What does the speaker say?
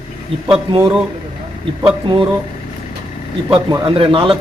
23 23 23 ಅಂದರೆ 4.